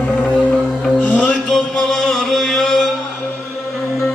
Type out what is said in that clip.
Ay doğmaları.